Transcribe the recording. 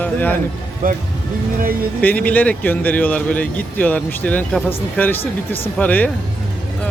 Yani Bak 1000 lirayı yedin. Beni bilerek gönderiyorlar böyle, git diyorlar, müşterilerin kafasını karıştır, bitirsin parayı.